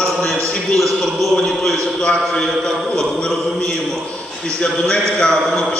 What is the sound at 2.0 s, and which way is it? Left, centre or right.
A man's voice, centre.